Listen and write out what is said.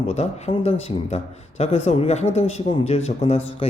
뭐다? 항등식입니다. 자, 그래서 우리가 항등식으로 문제를 접근할 수가